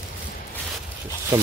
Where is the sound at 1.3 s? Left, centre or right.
Centre.